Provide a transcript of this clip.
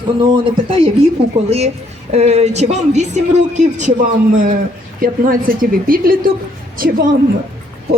Воно не питає віку, коли чи вам 8 років, чи вам 15 і ви підліток, чи вам